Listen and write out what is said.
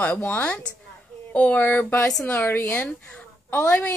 I want, or buy something already in. All I